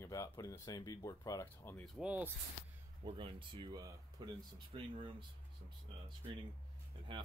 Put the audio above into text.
About putting the same beadboard product on these walls. We're going to put in some screen rooms, some screening and half.